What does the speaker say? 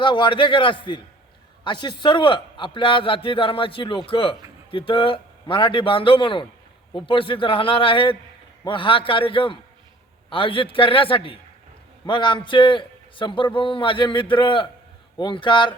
वाडदेकर असतील, अशी सर्व आपल्या जाती धर्माची लोकं तिथं मराठी बांधव म्हणून उपस्थित राहणार आहेत. मग हा कार्यक्रम आयोजित करण्यासाठी मग आमचे संपर्क प्रमुख माझे मित्र ओंकार.